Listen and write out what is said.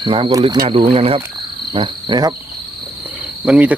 น้ำก็ลึกน่าดูเหมือนกันนะครับ นะนี่ครับ มันมีแต่